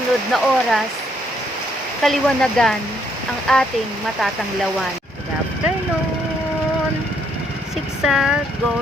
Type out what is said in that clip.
Sunod na oras, kaliwanagan ang ating matatanglawan. Good afternoon! Siksag, go.